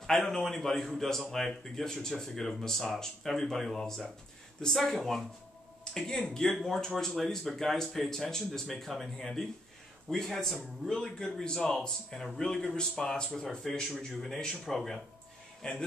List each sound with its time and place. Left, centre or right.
0.0 s speech: centre
15.6 s speech: centre